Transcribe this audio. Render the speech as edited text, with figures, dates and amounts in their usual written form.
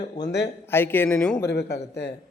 ಒಂದೇ ಆಯ್ಕೆಯನ್ನು ನೀವು ಬರಬೇಕಾಗುತ್ತೆ.